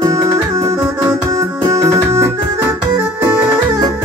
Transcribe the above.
(no speech)